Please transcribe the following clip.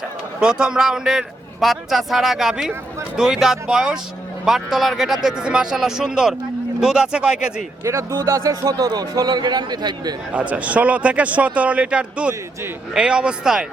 প্রথম রাউন্ডের বাচ্চা ছাড়া গাভী, দুই দাঁত বয়স, বাটতলার গেটআপ দেখতেছি মাশাআল্লাহ সুন্দর। দুধ আছে কয় কেজি? এটা দুধ আছে 17, 16-র গ্যারান্টি থাকবে। আচ্ছা, 16 থেকে 17 লিটার দুধ। জি। এই অবস্থায়।